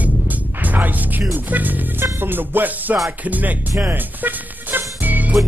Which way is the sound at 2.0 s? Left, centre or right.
Right.